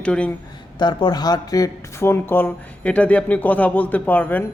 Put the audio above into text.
Monitoring, তারপর heart rate, phone call, এটা দিয়ে আপনি কথা বলতে পারবেন।